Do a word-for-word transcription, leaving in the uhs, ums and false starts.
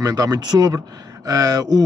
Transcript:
Comentar muito sobre. Uh, o